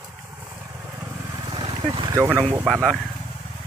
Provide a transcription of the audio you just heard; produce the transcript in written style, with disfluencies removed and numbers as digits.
ចូលក្នុងមួកបាត់ហើយ។